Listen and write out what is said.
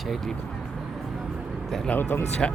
ใช้ลิฟต์ แต่เราต้องใช้